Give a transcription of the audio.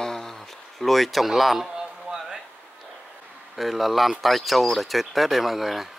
Nuôi trồng lan. Đây là lan tai trâu để chơi Tết đây mọi người này.